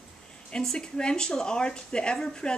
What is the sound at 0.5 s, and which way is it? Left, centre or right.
Speech, centre.